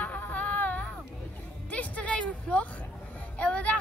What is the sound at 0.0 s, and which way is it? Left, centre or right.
Music, left.